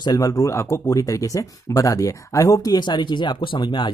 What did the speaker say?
Cell wall rule आपको पूरी तरीके से बता दिए। I hope कि ये सारी चीजें आपको समझ में आ।